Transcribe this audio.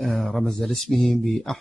رمز لاسمه.